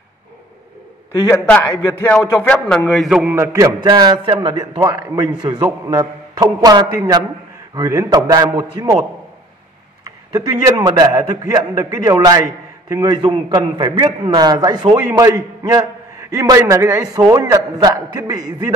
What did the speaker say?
Thì hiện tại Viettel cho phép là người dùng là kiểm tra xem là điện thoại mình sử dụng là thông qua tin nhắn gửi đến tổng đài 191. Thế tuy nhiên mà để thực hiện được cái điều này thì người dùng cần phải biết là dãy số IMEI nhé. IMEI là cái dãy số nhận dạng thiết bị di động.